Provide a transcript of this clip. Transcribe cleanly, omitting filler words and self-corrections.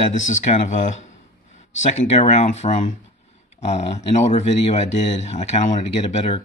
This is kind of a second go round from an older video I did. I kind of wanted to get a better